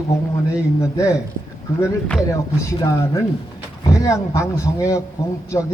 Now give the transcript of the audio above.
공원에 있는데 그거를 때려 부시라는 평양방송의 공적인.